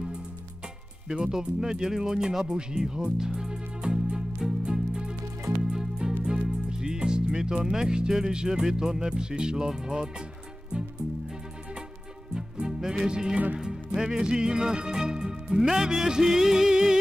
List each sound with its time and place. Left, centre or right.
1.0 s speech: centre
4.6 s music: centre
9.1 s speech: centre
12.4 s music: centre
13.6 s speech: centre